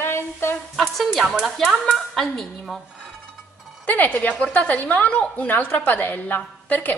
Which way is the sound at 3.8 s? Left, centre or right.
Left.